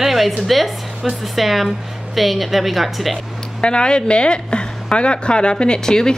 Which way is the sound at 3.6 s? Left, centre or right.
Left.